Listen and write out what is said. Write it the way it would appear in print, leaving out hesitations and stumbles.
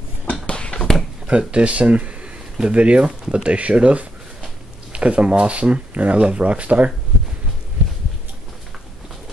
Put this in the video, but they should have, because I'm awesome and I love Rockstar.